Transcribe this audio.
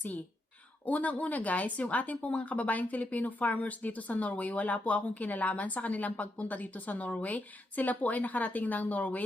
Unang-una guys, yung ating po mga kababayang Filipino farmers dito sa Norway, wala po akong kinalaman sa kanilang pagpunta dito sa Norway. Sila po ay nakarating ng Norway.